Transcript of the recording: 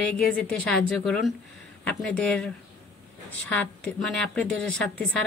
এগিয়ে যেতে সাহায্য করুন। আপনাদের সাথে, মানে আপনাদের সাথে ছাড়া।